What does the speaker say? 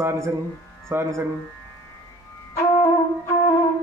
Sa ni sa ni sa ni sa ni.